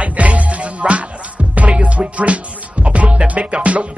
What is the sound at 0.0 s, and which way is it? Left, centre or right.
Music, right.